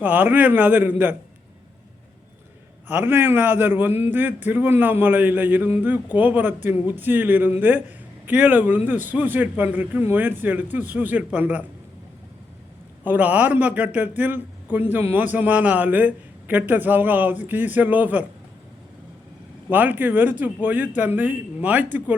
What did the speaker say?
இப்போ அருணகிரிநாதர் இருந்தார். அருணகிரிநாதர் வந்து திருவண்ணாமலையில் இருந்து கோபுரத்தின் உச்சியிலிருந்து கீழே விழுந்து சூசைட் பண்ணுறதுக்கு முயற்சி எடுத்து சூசைட் பண்ணுறார். அவர் ஆரம்ப கட்டத்தில் கொஞ்சம் மோசமான ஆள், கெட்ட சவகாசம், he's a loafer. வாழ்க்கை வெறுத்து போய் தன்னை மாய்த்து.